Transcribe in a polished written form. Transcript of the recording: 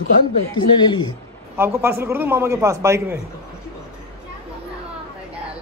दुकान पे किसने ले लिए? आपको पार्सल कर दूं मामा के पास बाइक में?